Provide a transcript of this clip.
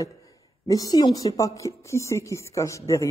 Mais si on ne sait pas qui c'est qui se cache derrière.